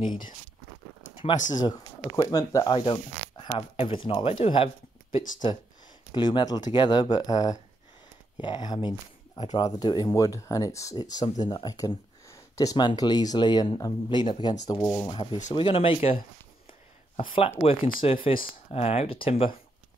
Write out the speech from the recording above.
Need masses of equipment that I don't have everything of. I do have bits to glue metal together, but yeah, I mean, I'd rather do it in wood, and it's something that I can dismantle easily and lean up against the wall and what have you. So we're going to make a flat working surface out of timber.